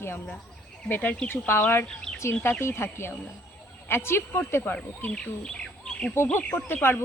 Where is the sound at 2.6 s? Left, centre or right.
Left.